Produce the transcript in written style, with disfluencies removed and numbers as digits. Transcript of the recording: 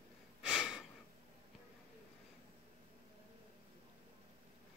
(no speech)